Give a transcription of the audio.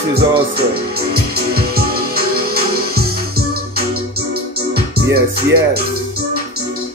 Is awesome. Yes, yes.